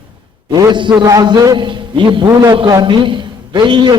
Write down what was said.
యేసు రాజే ఈ భూలోకాన్ని 1000